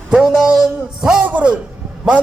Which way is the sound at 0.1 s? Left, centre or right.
Centre.